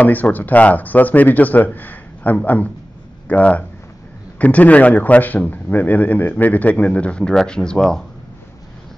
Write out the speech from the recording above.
On these sorts of tasks. So that's maybe just I'm continuing on your question, maybe taking it in a different direction as well.